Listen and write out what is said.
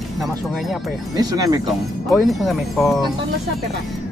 Nama sungainya apa ya? Ini Sungai Mekong. Oh, ini Sungai Mekong. Bukan Tonle Sap ya, Pak?